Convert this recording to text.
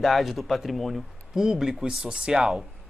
Do patrimônio público e social.